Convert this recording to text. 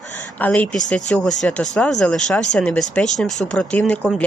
Але й після цього Святослав залишався небезпечним супротивником для